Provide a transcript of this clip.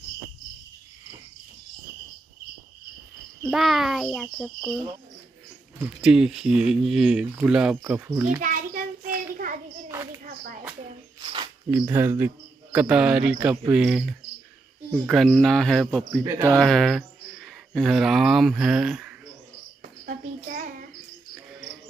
Bye आप सबको। देखिए ये गुलाब का फूल, कतारी का भी पेड़ दिखा दीजिए, नहीं दिखा पाए थे। इधर कतारी का पेड़, गन्ना है, पपीता है, इधर आम है, पपीता है।